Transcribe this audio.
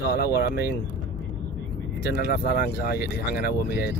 All what I mean. Didn't have that anxiety hanging over my head.